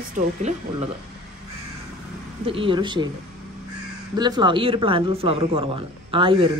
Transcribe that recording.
സ്റ്റോക്കിൽ ഉള്ളത്. ഇത് ഈ ഒരു ഷെയ്ഡ്. ഇതിൽ ഫ്ലവർ, ഈ ഒരു പ്ലാന്റിൽ ഫ്ലവർ കുറവാണ്, ആയി വരുന്നു.